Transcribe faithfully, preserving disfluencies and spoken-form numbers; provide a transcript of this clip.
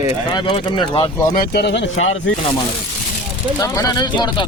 સાહેબ, હવે તમને એક વાત કહું. અમે અત્યારે છે ને ચાર થી ના માણસ, સાહેબ, મને નહીં છોડતા.